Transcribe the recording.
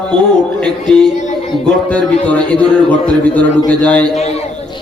উট একটি গর্তের ভিতরে, ইঁদুরের গর্তের ভিতরে ঢুকে যায়।